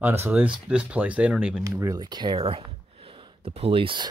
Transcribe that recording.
Honestly, this place, they don't even really care. The police.